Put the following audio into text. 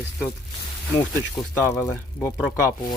Ось тут муфточку ставили, бо прокапував.